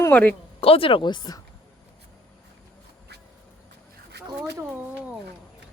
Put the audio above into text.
말이 꺼지라고 했어. 꺼져.